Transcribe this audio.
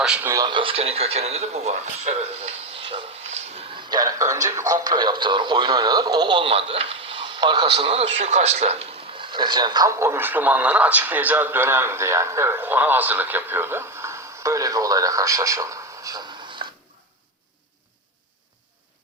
Karşı duyulan öfkenin kökeninde de bu vardır. Evet efendim. İnşallah. Yani önce bir komplo yaptılar, oyun oynadılar, o olmadı. Arkasında da suikastla. Yani tam o Müslümanlığını açıklayacağı dönemdi yani. Evet. Ona hazırlık yapıyordu. Böyle bir olayla karşılaşıldı. İnşallah.